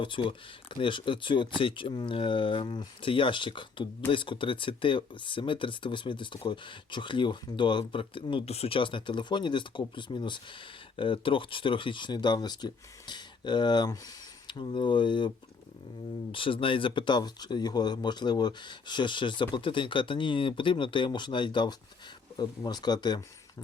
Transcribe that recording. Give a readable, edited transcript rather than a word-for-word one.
Цю цей ящик, тут близько 37-38 десь такого чохлів ну, до сучасних телефонів, десь такого плюс-мінус 3-4-річної давності. Ну, ще навіть запитав його, можливо, ще щось заплатити. Він каже: "Та ні, не потрібно", то я йому ще навіть дав, можна сказати,